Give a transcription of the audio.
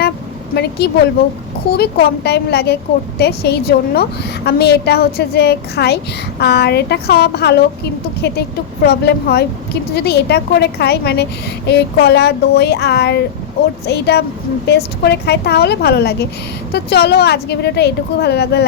মানে কি বলবো, খুবই কম টাইম লাগে করতে, সেই জন্য আমি এটা হচ্ছে যে খাই। আর এটা খাওয়া ভালো, কিন্তু খেতে একটু প্রবলেম হয়। কিন্তু যদি এটা করে খাই, মানে এই কলা, দই আর ওটস এইটা পেস্ট করে খাই, তাহলে ভালো লাগে। তো চলো আজকে ভিডিওটা এটুকু, ভালো লাগলে।